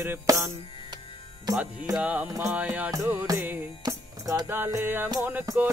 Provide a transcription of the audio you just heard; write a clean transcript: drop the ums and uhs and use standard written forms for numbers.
প্রাণ বাঁধিয়া মায়া ডোরে কাদালে এমন।